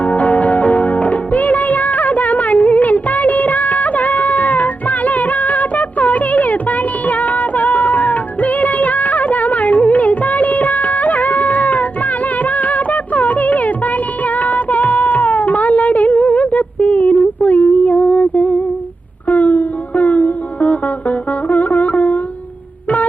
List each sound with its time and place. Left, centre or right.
0.0 s music: left